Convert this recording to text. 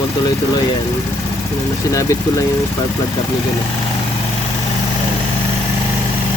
Tuloy-tuloy yan. Sinabit ko lang yung spark plug cap niya dyan.